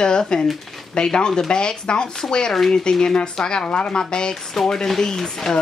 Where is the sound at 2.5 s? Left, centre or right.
Centre.